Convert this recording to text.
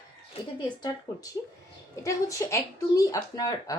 এটা দিয়ে স্টার্ট করছি। এটা হচ্ছে একদমই আপনার।